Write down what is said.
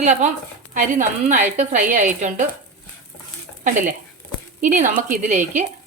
അപ്പം അരി നന്നായിട്ട് ഫ്രൈ ആയിട്ടുണ്ട്, കണ്ടില്ലേ? ഇനി നമുക്കിതിലേക്ക്